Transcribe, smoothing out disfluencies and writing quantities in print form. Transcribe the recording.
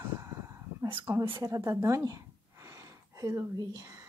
Mas como esse era da Dani, resolvi.